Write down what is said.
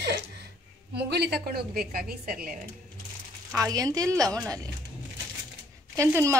ಮುಗುಳಿ ತಕೊಂಡು ಹೋಗ್ಬೇಕಾಗಿ ಸರ್ಲೇವೆ. ಹಾಗೆ ಅಂತ ಇಲ್ಲ ಮನಲ್ಲಿ. ತೆಂತುನ್.